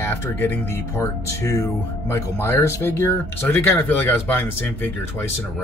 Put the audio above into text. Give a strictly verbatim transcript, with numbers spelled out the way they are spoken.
After getting the part two Michael Myers figure. So I did kind of feel like I was buying the same figure twice in a row.